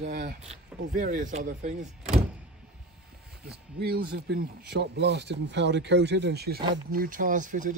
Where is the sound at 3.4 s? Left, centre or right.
Right.